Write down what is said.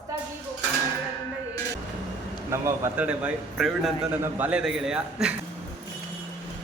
ನಮ್ಮ birthday boy Praveen ಅಂತ ನನ್ನ ಬಾಲ್ಯದ ಗೆಳೆಯ.